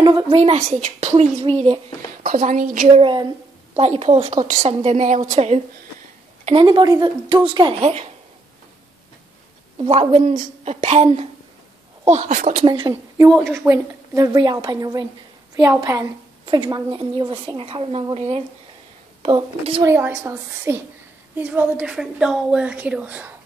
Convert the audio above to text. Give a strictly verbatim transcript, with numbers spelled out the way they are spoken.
Another re-message, please read it, because I need your um, like your postcode to send the mail to. And anybody that does get it, like wins a pen. Oh, I forgot to mention, you won't just win the Real pen, you'll win Real pen, fridge magnet, and the other thing, I can't remember what it is. But this is what he likes now. See, these are all the different door work he does.